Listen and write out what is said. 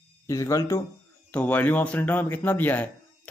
Is equal to, तो volume of cylinder हमें कितना दिया है?